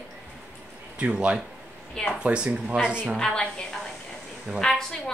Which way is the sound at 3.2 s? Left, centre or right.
Centre.